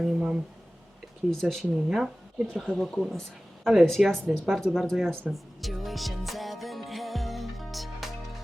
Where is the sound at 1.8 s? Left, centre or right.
Centre.